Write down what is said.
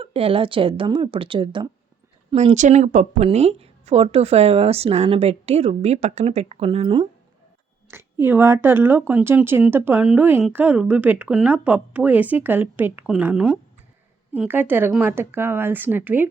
ఎలా చేద్దామో ఇప్పుడు చూద్దాం. మంచెనగ పప్పుని 4 to 5 hours నానబెట్టి రుబ్బి పక్కన పెట్టుకున్నాను. ఈ వాటర్లో కొంచెం చింతపండు ఇంకా రుబ్బి పెట్టుకున్న పప్పు వేసి కలిపి పెట్టుకున్నాను. ఇంకా తిరగమాతకు కావాల్సినవి.